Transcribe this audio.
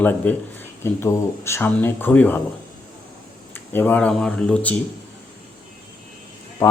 লাগবে, কিন্তু সামনে খুবই ভালো। এবার আমার লুচি।